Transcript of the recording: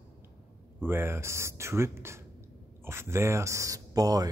were stripped of their spoils.